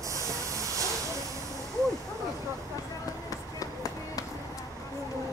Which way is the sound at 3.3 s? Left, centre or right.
Left.